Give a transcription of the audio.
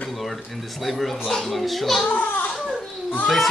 The Lord in this labor of love among His children. We place